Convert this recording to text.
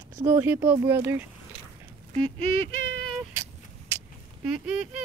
Let's go, Hippo Brothers.